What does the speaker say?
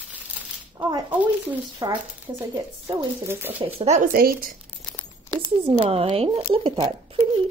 Oh, I always lose track because I get so into this. Okay, so that was 8. This is 9. Look at that pretty.